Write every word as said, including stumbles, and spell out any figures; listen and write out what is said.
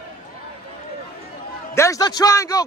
There's the triangle.